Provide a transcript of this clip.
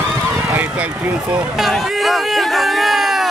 Ahí está el triunfo.